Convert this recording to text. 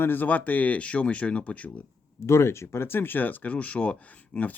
Аналізувати, що ми щойно почули. До речі, перед цим ще скажу, що в